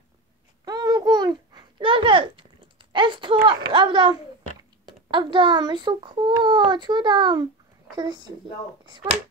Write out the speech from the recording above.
Oh my god, look at it's two of them. It's so cool. Two of them. So let's see this one.